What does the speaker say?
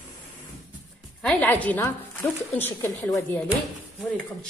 هاي العجينة دوك نشكل الحلوة ديالي، نوري لكم.